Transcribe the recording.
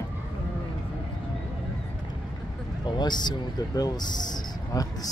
Паласио де Белас Артес.